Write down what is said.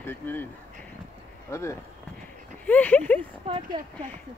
Tekmeleyin. Hadi. Sport yapacaksın.